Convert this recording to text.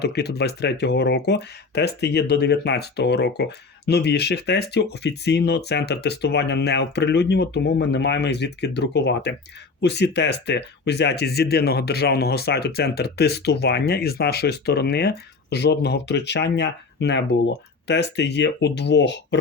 Літо 23-го року, тести є до 19-го року. Новіших тестів офіційно центр тестування не оприлюднював, тому ми не маємо їх звідки друкувати. Усі тести взяті з єдиного державного сайту Центр тестування, і з нашої сторони жодного втручання не було. Тести є у двох.